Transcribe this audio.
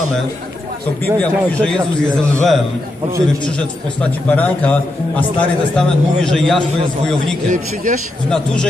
To Biblia mówi, że Jezus jest lwem, który przyszedł w postaci baranka, a Stary Testament mówi, że Jahwe jest wojownikiem. Przyjdziesz? W naturze